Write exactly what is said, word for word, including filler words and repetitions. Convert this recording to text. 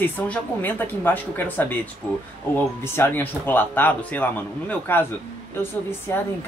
São, já comenta aqui embaixo que eu quero saber, tipo, ou viciado em achocolatado, sei lá, mano. No meu caso, eu sou viciado em